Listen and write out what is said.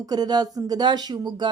ನೌಕರರ ಸಂಘದ ಶಿವಮೊಗ್ಗ.